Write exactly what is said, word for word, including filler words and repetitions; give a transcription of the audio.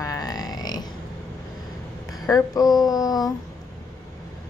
My purple.